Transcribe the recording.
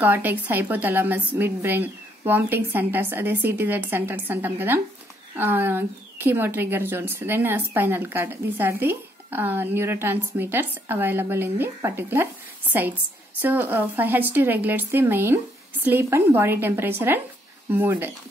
Cortex, hypothalamus, mid brain, vomiting centers, అదే CTZ centers అంటాం కదా, chemotrigger zones, then spinal cord. These are the neurotransmitters available in the particular sites. So 5-HT regulates the main sleep and body temperature and mood.